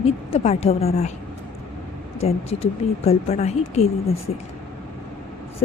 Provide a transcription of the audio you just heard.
वित्त पाठवणार आहे, ज्यांची तुम्ही कल्पनाही केली नसेल.